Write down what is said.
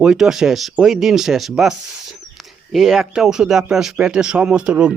ওইটা শেষ, ওই দিন শেষ, বাস। এই একটা ওষুধে আপনার পেটের সমস্ত রোগ।